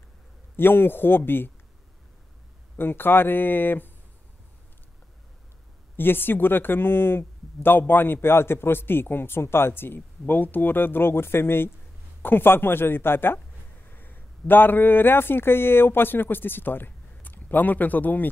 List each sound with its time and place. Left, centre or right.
0.6 s speech: left
2.8 s speech: left
5.9 s speech: left